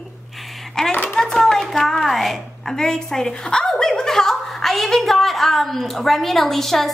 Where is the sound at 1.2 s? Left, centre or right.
Centre.